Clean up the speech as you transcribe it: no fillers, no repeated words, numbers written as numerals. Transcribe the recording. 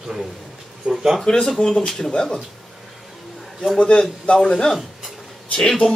그럴까? 그래서 그 운동 시키는 거야, 그건. 연고대 나오려면 제일 돈.